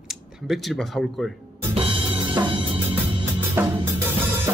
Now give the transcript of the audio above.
단백질바 사올걸.